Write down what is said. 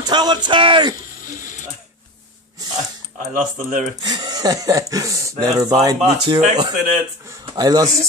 Immortality! I lost the lyrics. Never mind, me too. Text in it. I lost.